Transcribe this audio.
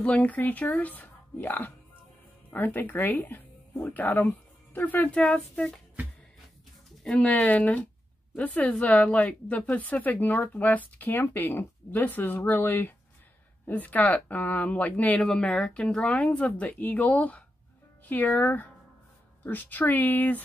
Woodland creatures. Yeah. Aren't they great? Look at them. They're fantastic. And then this is like the Pacific Northwest camping. This is really, it's got like Native American drawings of the eagle here. There's trees.